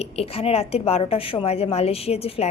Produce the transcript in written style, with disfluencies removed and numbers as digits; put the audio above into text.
এখানে রাত্রির 12টার সময় যে মালয়েশিয়ার যে ফ্ল্যাগ।